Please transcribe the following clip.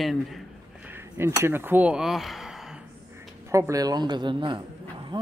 Inch and a quarter, probably longer than that.